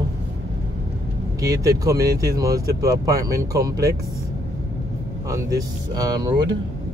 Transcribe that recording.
Gated communities, multiple apartment complex on this road.